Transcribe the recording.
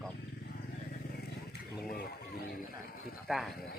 Mengeh jin kita ya.